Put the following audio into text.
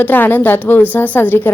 आनंदात व उत्साहात साजरी.